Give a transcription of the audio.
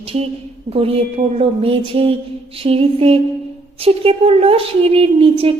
চিঠি গড়িয়ে পড়ল মেঝেই, সিঁড়িতে, ছিটকে পড়ল সিঁড়ির নিচে।